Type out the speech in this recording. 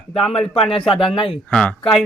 इथं आम्हाला पाण्याचं साधन नाही. काही.